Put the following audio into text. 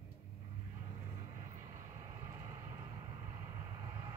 (no speech)